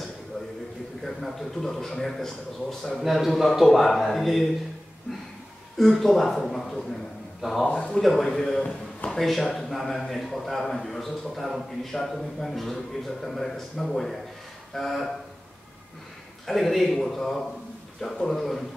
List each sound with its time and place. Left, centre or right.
1.0 s a man's voice: centre
5.8 s a man's voice: centre
8.0 s a man's voice: centre
16.4 s a man's voice: centre